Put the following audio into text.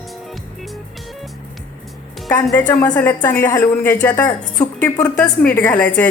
कांद्याच्या मसाल्यात चांगले हलवून घ्यायचे. आता सुकटीपुरतंच मीठ घालायचं.